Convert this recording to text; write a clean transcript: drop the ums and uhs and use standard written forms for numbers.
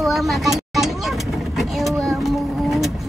Eu amo a galinha. Eu amo.